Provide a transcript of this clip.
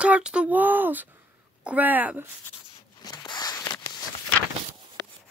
Touch the walls. Grab.